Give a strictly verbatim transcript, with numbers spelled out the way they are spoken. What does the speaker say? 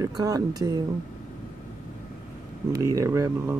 Cottontail. Leave that rabbit alone.